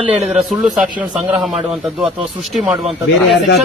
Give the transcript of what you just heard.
ಹೇಳಿದ್ರೆ ಸುಳ್ಳು ಸಾಕ್ಷಿಗಳನ್ನು ಸಂಗ್ರಹ ಮಾಡುವಂತದ್ದು ಅಥವಾ ಸೃಷ್ಟಿ ಮಾಡುವಂತದ್ದು.